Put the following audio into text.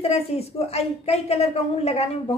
तरह से इसको कई कलर का ऊन लगाने में बहुत।